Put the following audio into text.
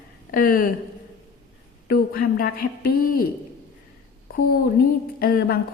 ดูความรัก happy คู่นี่บาง